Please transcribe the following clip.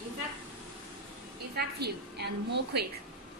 Effective and more quick.